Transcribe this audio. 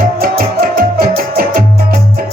(no speech)